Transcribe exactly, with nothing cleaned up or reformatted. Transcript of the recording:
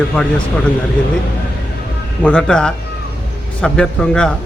ఏర్పాటు చేసుకోవడం జరిగింది. మొదట సభ్యత్వంగా.